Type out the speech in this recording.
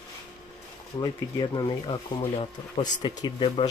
Коли під'єднаний акумулятор. Ось такі ДБЖ.